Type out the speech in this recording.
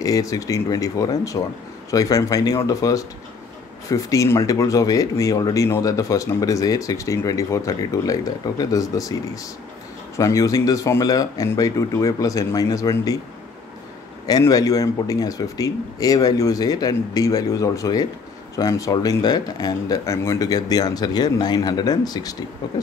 8, 16, 24 and so on. So if I am finding out the first 15 multiples of 8, we already know that the first number is 8, 16, 24, 32, like that. Okay, this is the series. So I'm using this formula, n by 2, 2a plus n minus 1d. N value I am putting as 15, a value is 8 and d value is also 8. So I am solving that and I am going to get the answer here, 960. Okay.